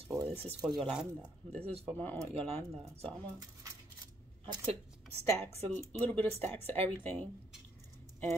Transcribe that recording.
For. This is for Yolanda. This is for my aunt Yolanda. So I took stacks, a little bit of stacks of everything.